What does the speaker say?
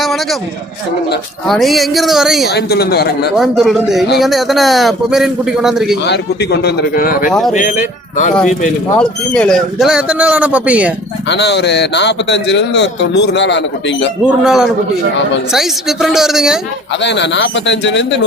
வணக்கம். சொல்லுங்கண்ணா. நீங்க எங்க இருந்து வர்றீங்க? கோயம்புத்தூர்ல இருந்து வரேங்கண்ணா. கோயம்புத்தூர்ல இருந்து. இன்னைக்கு வந்து எத்தனை பொமேரியன் குட்டி கொண்டாந்துருக்கீங்க? ஆறு குட்டி கொண்டு வந்திருக்கேன். ரெண்டு மேலு, நாலு ஃபீமேலு. நாலு ஃபீமேலு. இதெல்லாம் எத்தனை நாள் ஆன பாப்பீங்க? ஆனா ஒரு 45ல இருந்து ஒரு 90 நாள் ஆன குட்டிங்க. 100 நாள் ஆன குட்டி. ஆமாங்க. சைஸ் டிஃப்ரெண்ட் வருதுங்க. அதான் நான் 45ல இருந்து.